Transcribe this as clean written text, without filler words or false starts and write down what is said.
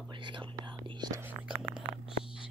But he's coming out. He's definitely coming out.